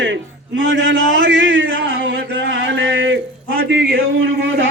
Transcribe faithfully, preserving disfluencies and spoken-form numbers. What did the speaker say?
मज लागी धावत आले, हाती घेऊन.